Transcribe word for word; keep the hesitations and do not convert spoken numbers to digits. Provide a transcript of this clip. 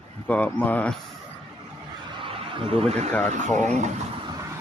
ก็มา มาดูบรรยากาศของ